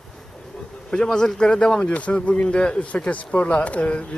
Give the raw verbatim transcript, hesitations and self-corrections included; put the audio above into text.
Hocam, hazırlıklara devam ediyorsunuz. Bugün de Söke Spor'la e, bir